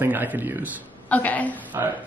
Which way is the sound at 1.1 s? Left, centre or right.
Left.